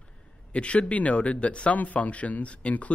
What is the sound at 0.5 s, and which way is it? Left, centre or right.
Speech, left.